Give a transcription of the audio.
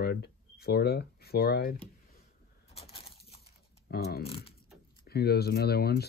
Floride. Here goes another one.